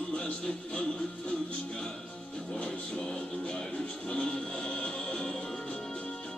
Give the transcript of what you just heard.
As they thundered through the sky, for he saw the riders coming hard.